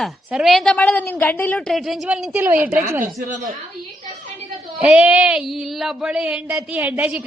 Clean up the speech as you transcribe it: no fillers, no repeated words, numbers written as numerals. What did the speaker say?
Survey ಅಂತ ಮಾಡೋದು? ನಿನ್ ಗಂಡ ಇಲ್ಲ ಟ್ರೆಂಚ್ ಮೇಲೆ ನಿಂತಿಲ್ವ? ಈ ಟ್ರೆಂಚ್ ಮೇಲೆ. ಏ, ಇಲ್ಲೊಬ್ಬಳು ಹೆಂಡತಿ ಹೆಡ್ಡ.